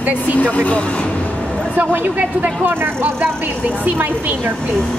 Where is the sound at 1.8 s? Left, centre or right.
Right.